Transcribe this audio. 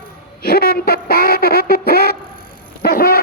সীমান্ত পাহারা দিচ্ছে।